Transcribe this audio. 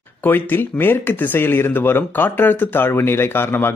குவைத்தில் மேற்கு திசையில் இருந்து வரும் காற்றழுத்த தாழ்வு நிலை காரணமாக.